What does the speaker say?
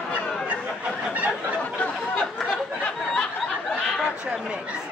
Butter mix.